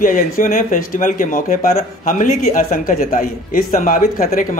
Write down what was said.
एजेंसियों ने फेस्टिवल के मौके पर हमले की आशंका जताई है। इस संभावित खतरे के